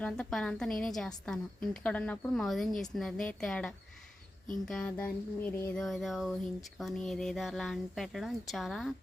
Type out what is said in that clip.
అంతా పని అంతా నేనే చేస్తాను. ఇంటికాడ ఉన్నప్పుడు మా వదిన చేసింది, అదే తేడా. ఇంకా దానికి మీరు ఏదో ఏదో ఊహించుకొని ఏదేదో అలా అని పెట్టడం చాలా.